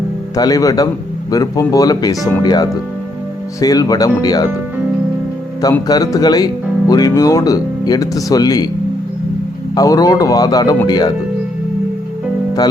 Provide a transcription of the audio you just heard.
தலைவரிடம் விருப்பம் போல பேச முடியாது, செயல்பட முடியாது. தம் கருத்துக்களை உரிமையோடு எடுத்து சொல்லி அவரோடு வாதாட முடியாது.